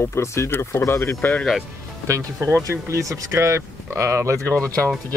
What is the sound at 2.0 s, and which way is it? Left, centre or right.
Speech, right.